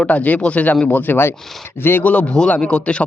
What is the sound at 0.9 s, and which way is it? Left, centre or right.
Speech, left.